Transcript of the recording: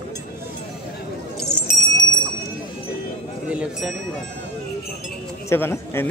ఇది left side, ఇది right. చెప్పనా? ఏంది?